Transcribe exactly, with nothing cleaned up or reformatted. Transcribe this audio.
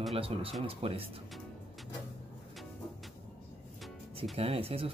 La solución es por esto. Si quedan excesos,